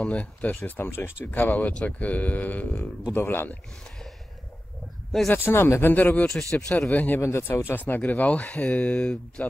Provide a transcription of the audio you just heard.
Też jest tam część, kawałeczek budowlany. No i zaczynamy. Będę robił oczywiście przerwy, nie będę cały czas nagrywał.